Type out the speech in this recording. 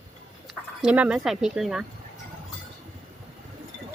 นี่แม่ไม่ใส่พริกเลยนะ